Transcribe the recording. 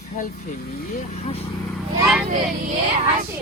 ফেলফেলিয়ে হাসে। ফেলিয়ে হাসে।